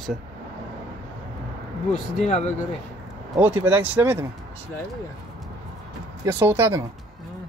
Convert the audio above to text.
Bu сиденье обогрев. O tepadagi ishlamaydimi? Ishlaydi ya. Yo sovutadimi?